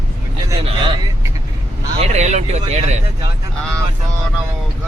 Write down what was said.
ಅಷ್ಟೇನಾ? ಹೇಳ್ರಿ, ಎಲ್ಲಿ ಹೊಂಟಿವತ್ತು ಹೇಳ್ರಿ. ಸೊ ನಾವು.